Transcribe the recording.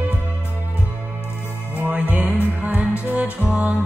我眼看着窗。